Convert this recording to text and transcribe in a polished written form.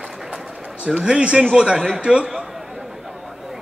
Sự hy sinh của thời hệ trước.